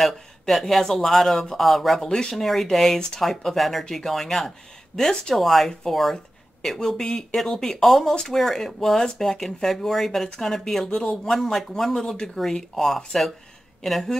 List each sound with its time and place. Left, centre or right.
0.0 s speech: centre
2.0 s speech: centre
2.3 s speech: centre
6.8 s speech: centre
11.3 s speech: centre